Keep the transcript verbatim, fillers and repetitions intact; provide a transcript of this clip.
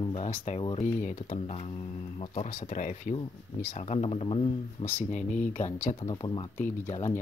Membahas teori yaitu tentang motor Satria F U. Misalkan teman-teman mesinnya ini gancet ataupun mati di jalan ya.